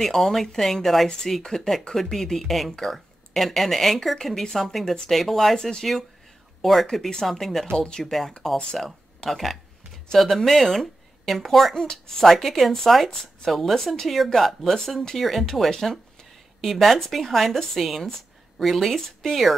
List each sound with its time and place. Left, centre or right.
0.0 s a woman's voice: centre
1.4 s a woman's voice: centre
1.7 s speech: centre
5.6 s speech: centre
6.6 s speech: centre
7.7 s speech: left
8.0 s a woman's voice: centre